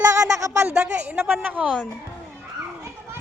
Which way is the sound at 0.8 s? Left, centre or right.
Centre.